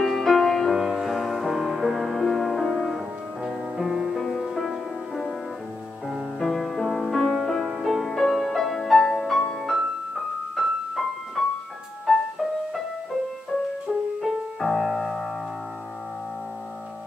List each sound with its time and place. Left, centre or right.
0.0 s music: centre
0.7 s music: centre
3.4 s music: centre
6.0 s music: centre
7.6 s music: centre
14.2 s music: centre